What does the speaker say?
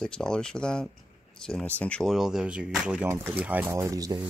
$6 for that. It's an essential oil. Those are usually going pretty high dollar these days.